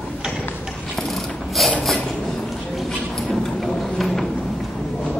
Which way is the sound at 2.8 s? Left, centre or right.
Centre.